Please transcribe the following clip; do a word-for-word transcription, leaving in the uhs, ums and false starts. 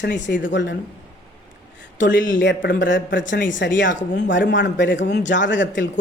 செய்து கொள்ளணும். தொழிலில் ஏற்படும் பிரச்சனை சரியாகவும் வருமானம் பெருகவும் ஜாதகத்தில்.